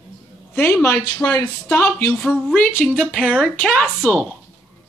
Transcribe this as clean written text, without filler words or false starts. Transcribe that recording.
They might try to stop you from reaching the Parrot Castle.